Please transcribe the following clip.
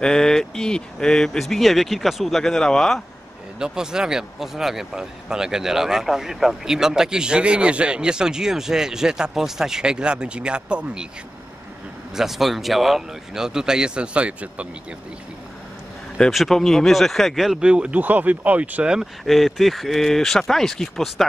I Zbigniewie, kilka słów dla generała. No pozdrawiam pana generała. No, witam, witam. I mam takie zdziwienie, że nie sądziłem, że ta postać Hegla będzie miała pomnik za swoją działalność. No tutaj jestem, stoję przed pomnikiem w tej chwili. Przypomnijmy, że Hegel był duchowym ojcem tych szatańskich postaci.